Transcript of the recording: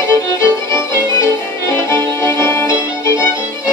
(no speech)